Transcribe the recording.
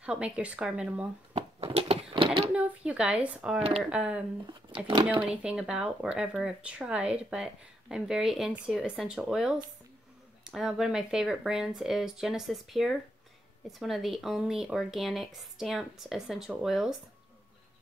Help make your scar minimal. I don't know if you guys are, if you know anything about or ever have tried, but I'm very into essential oils. One of my favorite brands is Genesis Pure. It's one of the only organic stamped essential oils.